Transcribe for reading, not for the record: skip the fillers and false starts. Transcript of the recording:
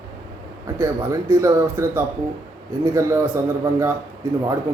అంటే వాలంటీర్ల వ్యవస్థనే తప్పు, ఎన్నికల సందర్భంగా దీన్ని వాడుకుంటున్నారు.